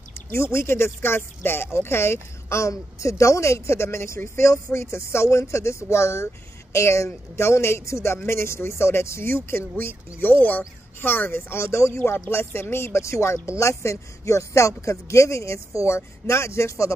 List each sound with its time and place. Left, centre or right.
0.3 s speech: left
12.0 s speech: left